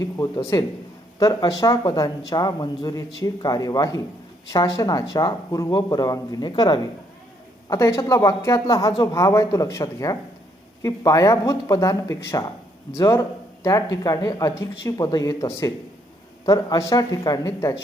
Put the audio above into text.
होत असेल तर अशा पदांच्या मंजुरीची कार्यवाही शासनाच्या पूर्वपरवानगीने करावी. आता याच्यातला वाक्यातला हा जो भाव आहे तो लक्षात घ्या की पायाभूत पदांपेक्षा जर त्या ठिकाणी अधिकची पदं येत असेल तर अशा ठिकाणी त्याची.